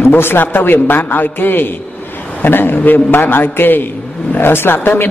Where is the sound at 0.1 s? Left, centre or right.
Left.